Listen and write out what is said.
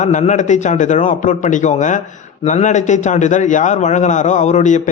நன்னடத்தை சான்றிதழும் அப்லோட் பண்ணிக்கோங்க. நன்னடத்தை சான்றிதழ் யார் வழங்கினாரோ அவருடைய